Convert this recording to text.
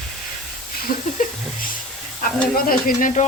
আপনার কথা শুনে।